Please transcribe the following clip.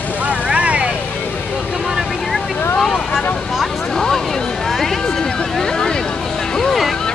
All right. Well, come on over here and pick a ball out of the box to hold you guys. And then whatever you pick.